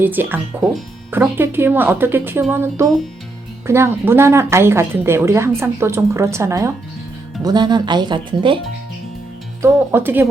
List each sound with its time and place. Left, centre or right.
0.0 s speech: centre
9.6 s speech: centre